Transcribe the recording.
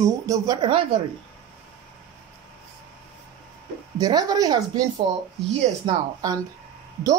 The rivalry. The rivalry has been for years now, and though